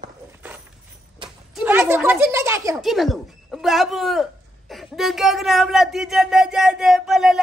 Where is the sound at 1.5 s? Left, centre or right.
Centre.